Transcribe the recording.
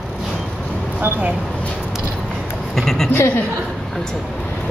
Okay.